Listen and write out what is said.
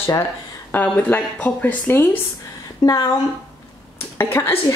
Shirt with like popper sleeves. Now, I can't actually